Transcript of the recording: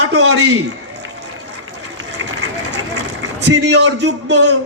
Patwari. Senior যুগ্ম।